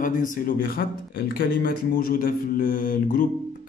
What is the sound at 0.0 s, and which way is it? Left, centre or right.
Speech, left.